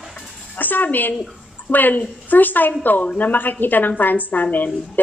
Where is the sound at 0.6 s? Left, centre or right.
Left.